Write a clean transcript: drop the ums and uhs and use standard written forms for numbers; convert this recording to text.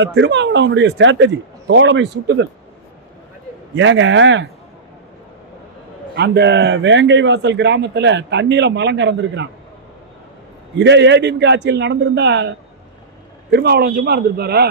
திருமாவளவனுடைய strategy தோழமை சுட்டுதல். ஏங்க, அந்த வேங்கைவாசல் கிராமத்துல தண்ணியில மலம் கறந்துருக்கிறான். இதே ஏடிஎம்கே ஆட்சியில் நடந்திருந்தா திருமாவளவன் சும்மா இருந்திருப்பாரா?